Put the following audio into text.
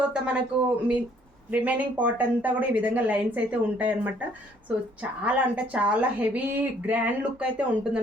మనకు మీ remaining part అంతా కూడా ఈ విధంగా లైన్స్ అయితే ఉంటాయన్నమాట. సో చాలా అంటే చాలా heavy grand look అయితే ఉంటుంది.